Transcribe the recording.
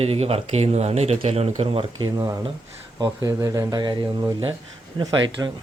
രീതിക്ക് വർക്ക് ചെയ്യുന്നതാണ്. 24 മണിക്കൂറും വർക്ക് ചെയ്യുന്നതാണ്. ഓഫ് ചെയ്തിടേണ്ട കാര്യമൊന്നുമില്ല. പിന്നെ ഫൈറ്റർ.